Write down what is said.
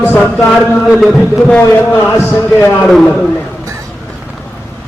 സർക്കാരിൽ നിന്ന് ലഭിക്കുമോ എന്ന ആശങ്കയാണുള്ളത്.